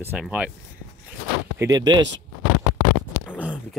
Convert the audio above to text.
The same height. He did this because